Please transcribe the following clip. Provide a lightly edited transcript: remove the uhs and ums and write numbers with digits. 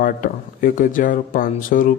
1500.